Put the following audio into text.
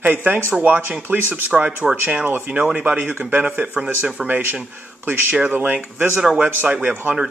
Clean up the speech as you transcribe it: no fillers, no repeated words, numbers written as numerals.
Hey, thanks for watching. Please subscribe to our channel. If you know anybody who can benefit from this information, please share the link. Visit our website. We have hundreds